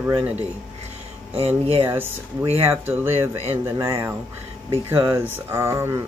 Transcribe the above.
Serenity. And yes, we have to live in the now because